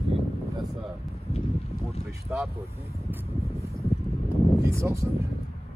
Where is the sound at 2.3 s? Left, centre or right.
Centre.